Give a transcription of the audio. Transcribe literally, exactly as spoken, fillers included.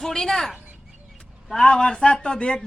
છોડી ના. આ વરસાદ તો દેખ.